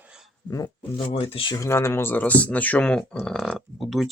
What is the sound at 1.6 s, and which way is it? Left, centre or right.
Speech, left.